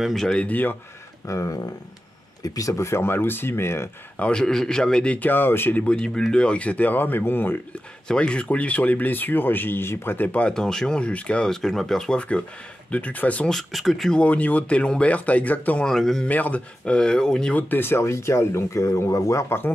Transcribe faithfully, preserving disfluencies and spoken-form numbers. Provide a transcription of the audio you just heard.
Même, j'allais dire. Euh, et puis ça peut faire mal aussi, mais euh, alors j'avais des cas chez les bodybuilders, et cetera. Mais bon, c'est vrai que jusqu'au livre sur les blessures, j'y prêtais pas attention jusqu'à ce que je m'aperçoive que de toute façon, ce que tu vois au niveau de tes lombaires, t'as exactement la même merde euh, au niveau de tes cervicales. Donc euh, on va voir. Par contre,